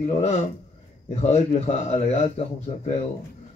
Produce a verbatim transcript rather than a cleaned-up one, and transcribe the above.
לעולם, יחרט לך על היד, כך הוא מספר.